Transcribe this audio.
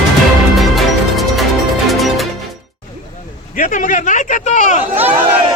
గీతమ్మ గారి నాయకత్వం.